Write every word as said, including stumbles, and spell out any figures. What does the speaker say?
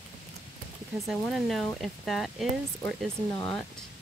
because I want to know if that is or is not.